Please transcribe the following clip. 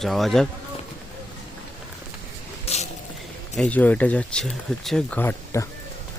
যাওয়া যাক। এই যে এটা যাচ্ছে হচ্ছে ঘাটটা।